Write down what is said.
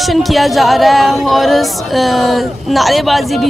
किया जा रहा है और नारेबाजी भी।